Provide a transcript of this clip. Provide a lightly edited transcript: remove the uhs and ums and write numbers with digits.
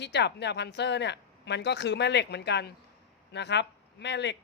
ที่จับเนี่ยพันเซอร์เนี่ยมันก็คือแม่เหล็กเหมือนกัน นะครับ แม่เหล็ก